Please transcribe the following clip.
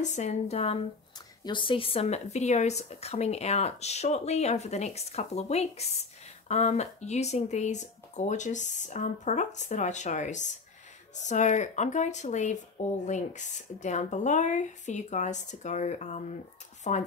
And you'll see some videos coming out shortly over the next couple of weeks using these gorgeous products that I chose. So I'm going to leave all links down below for you guys to go find.